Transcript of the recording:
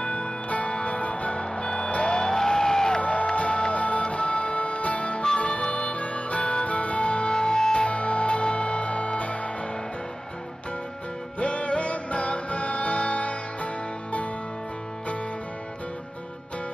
Here in my mind.